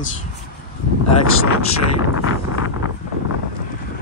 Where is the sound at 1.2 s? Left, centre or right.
Left.